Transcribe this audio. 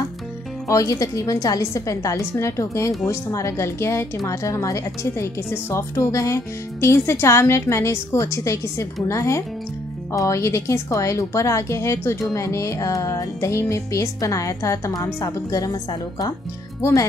और ये तकरीबन 40 से 45 मिनट हो गए हैं। गोश्त हमारा गल गया है, टमाटर हमारे अच्छे तरीके से सॉफ्ट हो गए हैं। 3 से 4 मिनट मैंने इसको अच्छे तरीके से भूना है और ये देखें इसका ऑयल ऊपर आ गया है। तो जो मैंने दही में पेस्ट बनाया था तमाम साबुत गरम मसालों का, वो मैंने।